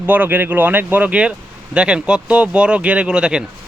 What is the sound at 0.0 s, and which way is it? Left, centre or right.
Speech, right.